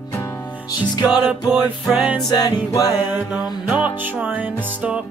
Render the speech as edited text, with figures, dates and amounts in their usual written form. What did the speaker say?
She's got a boyfriend anyway, and I'm not trying to stop.